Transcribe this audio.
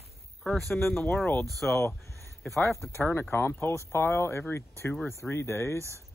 person in the world, so if I have to turn a compost pile every 2 or 3 days,